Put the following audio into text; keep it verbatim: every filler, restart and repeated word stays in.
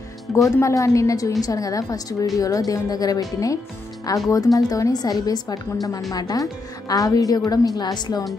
గోధుమలు అని నిన్న చూపించాను కదా ఫస్ట్ వీడియోలో దేవుని దగ్గర పెట్టినాయి. ఆ గోధుమలతోని సరిబేసి పట్టుకుంటాం అనమాట. ఆ వీడియో కూడా మీకు లాస్ట్లో ఉంటుంది.